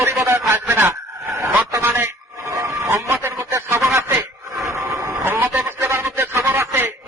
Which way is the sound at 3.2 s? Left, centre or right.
Right.